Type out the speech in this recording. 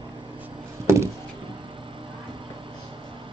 (no speech)